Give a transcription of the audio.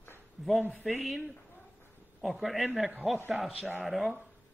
Van fény, akkor ennek hatására.